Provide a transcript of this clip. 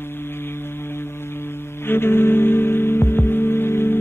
(no speech)